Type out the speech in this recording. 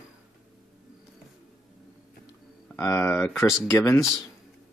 Chris Givens.